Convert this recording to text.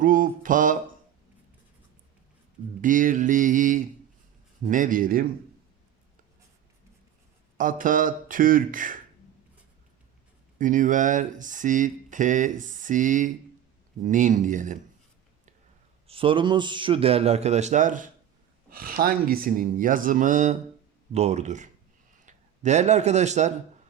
Avrupa Birliği ne diyelim? Atatürk Üniversitesi'nin diyelim. Sorumuz şu değerli arkadaşlar. Hangisinin yazımı doğrudur? Değerli arkadaşlar,